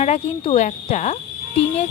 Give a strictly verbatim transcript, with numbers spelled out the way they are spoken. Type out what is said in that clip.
আপনারা কিন্তু একটা টিনের।